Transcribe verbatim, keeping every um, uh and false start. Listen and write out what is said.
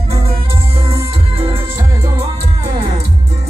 Chávez Don Juan.